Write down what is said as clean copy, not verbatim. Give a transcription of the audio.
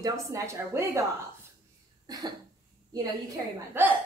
Don't snatch our wig off. You know, you carry my book.